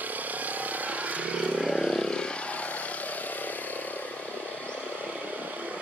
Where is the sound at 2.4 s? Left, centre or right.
Left.